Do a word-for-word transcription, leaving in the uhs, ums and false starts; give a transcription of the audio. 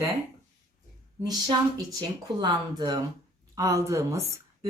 Nişan için kullandığım, aldığımız.